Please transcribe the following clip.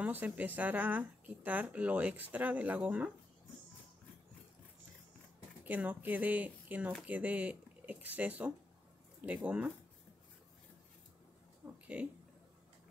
Vamos a empezar a quitar lo extra de la goma, que no quede exceso de goma. Ok.